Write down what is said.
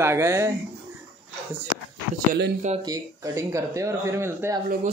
आ गए। तो चलो इनका केक कटिंग करते हैं और फिर मिलते हैं आप लोगों।